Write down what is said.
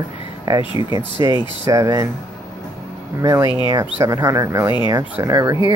As you can see, 7 milliamps, 700 milliamps, and over here.